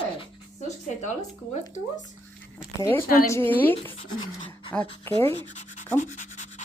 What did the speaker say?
Sonst sieht alles gut aus. Okay, Schnell im Punchi. Okay, komm.